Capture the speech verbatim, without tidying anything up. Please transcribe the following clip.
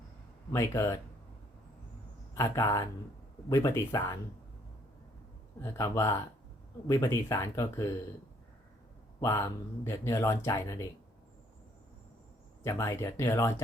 ไม่เกิด อาการวิปฏิสาร คำว่าวิปฏิสารก็คือ ความเดือดเนื้อร้อนใจนั่นเอง จะไม่เดือดเนื้อร้อนใจ